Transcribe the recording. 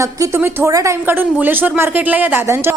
नक्की तुम्ही थोडा टाइम काढून भुलेश्वर मार्केटला या दादांच्या.